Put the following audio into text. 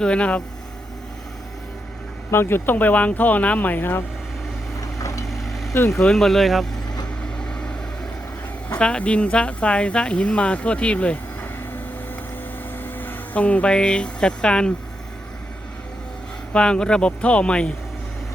กินนะครับ บางจุดต้องไปวางท่อน้ำใหม่นะครับ ตื้นเขินหมดเลยครับ สะดินสะทรายสะหินมาทั่วทีบเลย ต้องไปจัดการ วางระบบท่อใหม่